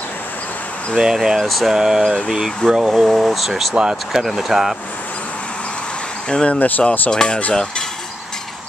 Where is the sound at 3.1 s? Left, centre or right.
Centre.